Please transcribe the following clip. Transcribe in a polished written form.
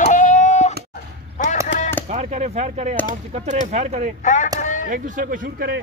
Fire करें, fire करें, आराम से करते रहे, फायर करें, एक दूसरे को शूट करें।